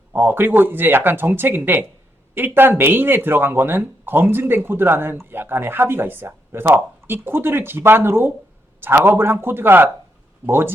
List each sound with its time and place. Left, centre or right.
0.1 s speech: right